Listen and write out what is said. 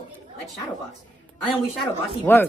Let's shadow box. And then we shadow box. He Work.